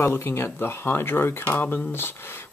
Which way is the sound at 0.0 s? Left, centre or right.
Left.